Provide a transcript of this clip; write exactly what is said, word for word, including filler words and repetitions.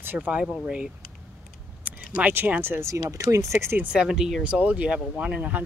Survival rate. My chances, you know, between sixty and seventy years old, you have a one in a hundred.